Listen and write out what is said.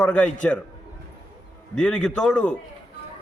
ఇచ్చారు. దీనికి తోడు.